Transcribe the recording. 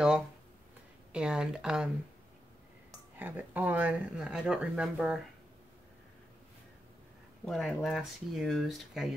And have it on, and I don't remember what I last used. Okay, I